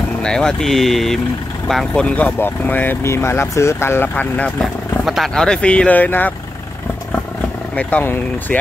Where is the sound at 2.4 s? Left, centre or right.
Left.